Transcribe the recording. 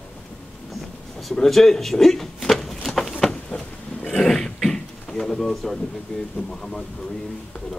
Yellow belt certificate to Muhammad Kareem to the